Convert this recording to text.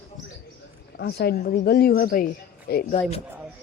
આ સાઈડ બધી ગલીઓ હોય ભાઈ, એ ગાય માતા આવે.